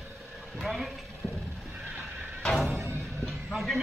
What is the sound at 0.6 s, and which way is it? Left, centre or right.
Speech, centre.